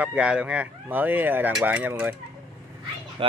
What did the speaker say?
Bắp gai luôn ha, mới đàng hoàng nha mọi người. Rồi.